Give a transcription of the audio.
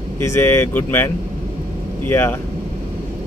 He's a good man. Yeah.